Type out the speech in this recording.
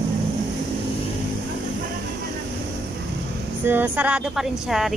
So, sarado pa rin siya.